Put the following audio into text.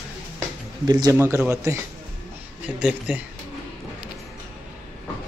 Bill जमा करवाते हैं, फिर देखते हैं।